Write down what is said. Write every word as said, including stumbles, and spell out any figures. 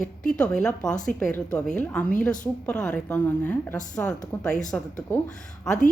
கெட்டி துவையலாக பாசிப்பயிறு துவையல் அம்மியில் சூப்பராக அரைப்பாங்கங்க, ரச சாதத்துக்கும் தயிர் சாதத்துக்கும். அதே.